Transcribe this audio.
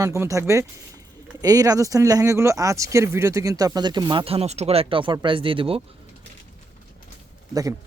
Uncommon থাকবে। এই রাজস্থানি লেহেঙ্গাগুলো আজকের ভিডিওতে কিন্তু আপনাদেরকে মাথা নষ্ট করা একটা অফার প্রাইস দিয়ে দেবো। দেখেন।